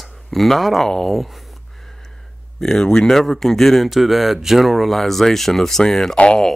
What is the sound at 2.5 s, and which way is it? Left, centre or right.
Speech, centre.